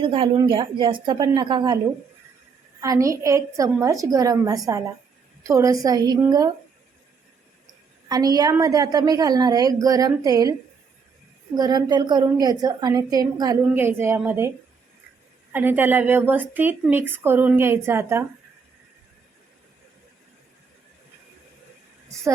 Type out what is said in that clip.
घालून घ्या, जास्त पण नका घालू. आणि 1 चम्मच गरम मसाला, थोडंसं हिंग. आणि यामध्ये आता मी घालणार आहे गरम तेल. गरम तेल करून घ्यायचं आणि ते घालून घ्यायचं यामध्ये आणि त्याला व्यवस्थित मिक्स करून घ्यायचं. आता.